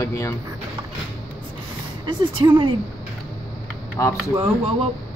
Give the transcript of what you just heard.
Again. This is too many obstacles. Whoa, whoa, whoa.